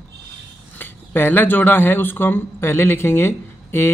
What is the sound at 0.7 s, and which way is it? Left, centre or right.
Speech, left.